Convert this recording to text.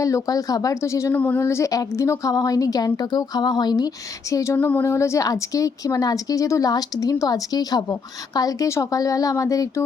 Local খাবার, তো সেই জন্য মনে হলো যে একদিনও খাওয়া হয়নি, গ্যাংটকেও খাওয়া হয়নি, সেই জন্য মনে হলো যে আজকেই, মানে আজকেই যেহেতু লাস্ট দিন, তো আজকেই খাবো। কালকে সকালবেলা আমাদের একটু।